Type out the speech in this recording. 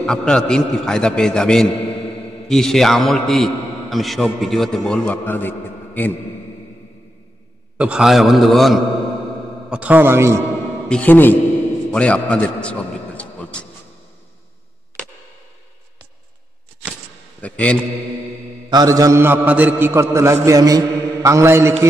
আপনারা তিনটি ফায়দা পেয়ে যাবেন। কি সে আমলটি আমি সব ভিডিওতে বলবো, আপনারা দেখতে থাকেন। তো ভাই বন্ধুগণ, প্রথম আমি লিখে নেই, পরে আপনাদের সব ডিটেলস বলছি। দেখেন, তার জন্য আপনাদের কি করতে লাগবে আমি বাংলায় লিখে।